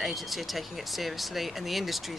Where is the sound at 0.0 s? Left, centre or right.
Centre.